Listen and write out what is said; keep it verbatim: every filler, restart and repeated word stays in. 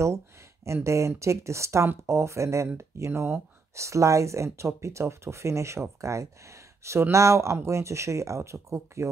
And then take the stamp off and then, you know, slice and top it off to finish off, guys. So now I'm going to show you how to cook your.